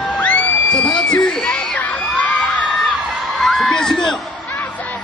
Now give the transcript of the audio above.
자, 다 같이 준비하시고.